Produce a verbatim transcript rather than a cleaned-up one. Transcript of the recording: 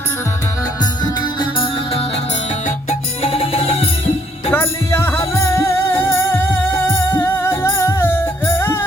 কালিয়া রে।